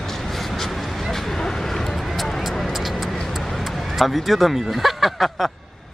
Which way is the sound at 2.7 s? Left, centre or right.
Centre.